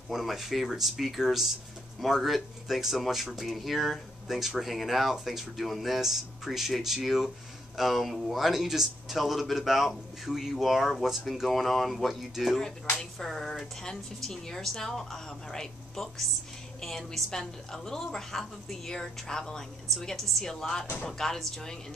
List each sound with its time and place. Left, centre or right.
0.1 s a woman's voice: centre